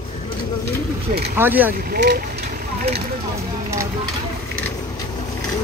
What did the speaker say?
हाँ जी हाँ जी।